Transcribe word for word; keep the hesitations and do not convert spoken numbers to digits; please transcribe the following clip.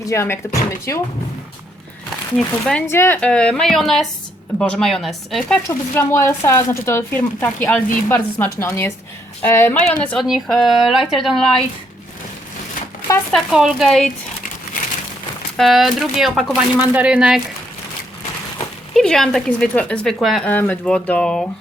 Widziałam, jak to przemycił. Niech mu będzie. E, majonez, Boże, majonez. E, Ketchup z Bramwellsa, znaczy to firm taki Aldi, bardzo smaczny on jest. E, majonez od nich e, Lighter Than Light. Pasta Colgate. E, drugie opakowanie mandarynek. I wzięłam takie zwykłe, zwykłe e, mydło do